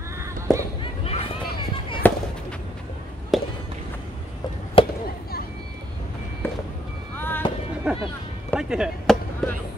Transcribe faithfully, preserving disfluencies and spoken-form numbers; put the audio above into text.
入ってる。